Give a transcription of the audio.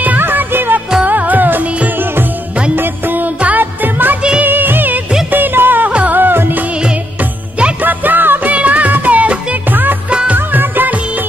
आज कोनी मञ तू बात माजी जिदिलो होनी जेको थियो भेड़ा देस खासा जानी।